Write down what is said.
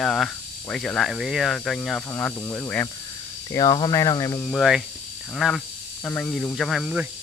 Quay trở lại với kênh Phong Lan Tùng Nguyễn của em. Thì hôm nay là ngày mùng 10 tháng 5 năm 2020.